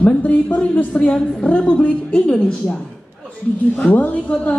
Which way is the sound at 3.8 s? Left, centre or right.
Left.